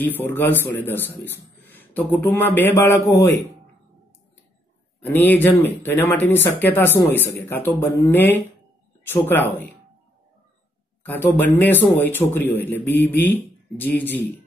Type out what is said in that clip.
G for girls વડે દર્શાવીશું. તો કુટુંબમાં બે બાળકો હોય અને એ જન્મે તો એના માટેની શક્યતા શું હોઈ શકે? કાં તો બંને છોકરા હોય, કાં તો બંને શું હોય? છોકરી હોય. એટલે B B G G.